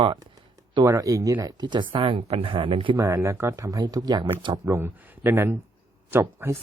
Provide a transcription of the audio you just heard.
ตัวเราเองนี่แหละที่จะสร้างปัญหานั้นขึ้นมา แล้วก็ทำให้ทุกอย่างมันจบลง ดังนั้นจบให้